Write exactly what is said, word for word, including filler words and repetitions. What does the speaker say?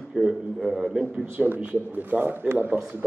Que euh, l'impulsion du chef de l'État et la participation.